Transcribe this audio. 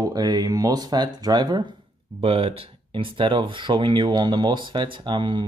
A MOSFET driver, but instead of showing you on the MOSFET, I'm